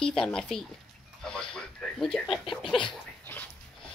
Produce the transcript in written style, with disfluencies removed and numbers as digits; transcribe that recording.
Teeth on my feet. How much would it take to Would you? get this done for me?